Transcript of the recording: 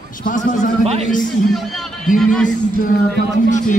Spaß beiseite, die nächsten Partien stehen.